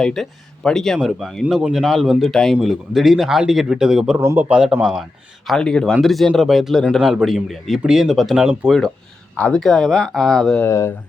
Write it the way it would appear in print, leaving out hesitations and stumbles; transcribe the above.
ஆகிட்டு படிக்காமல் இருப்பாங்க. இன்னும் கொஞ்ச நாள் வந்து டைம் இழுக்கும். திடீர்னு ஹால் டிக்கெட் விட்டதுக்கப்புறம் ரொம்ப பதட்டமாவாங்க. ஹால் டிக்கெட் வந்துருச்சேன்ற பயத்தில் 2 நாள் படிக்க முடியாது. இப்படியே இந்த 10 நாளும் போயிடும். அதுக்காக தான் அதை.